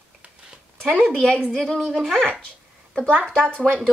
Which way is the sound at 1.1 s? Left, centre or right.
Centre.